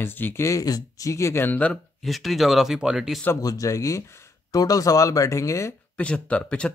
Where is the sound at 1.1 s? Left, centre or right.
Left.